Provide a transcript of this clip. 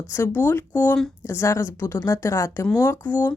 Цибульку, зараз буду натирати моркву.